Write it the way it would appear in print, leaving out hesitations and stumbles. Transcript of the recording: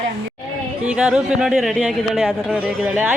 ಈಗ ರೂಪಿ ನೋಡಿ ರೆಡಿ ಆಗಿದ್ದಾಳೆ, ಆ ಥರ ರೆಡಿ ಆಗಿದ್ದಾಳೆ.